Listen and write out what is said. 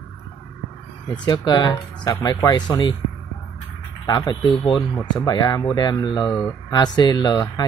Thì chiếc sạc máy quay Sony 8,4V 1.7A model ACL.